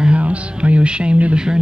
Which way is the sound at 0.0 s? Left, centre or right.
Right.